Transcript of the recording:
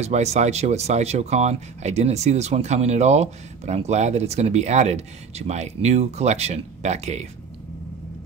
By Sideshow at SideshowCon. I didn't see this one coming at all, but I'm glad that it's going to be added to my new collection, Batcave.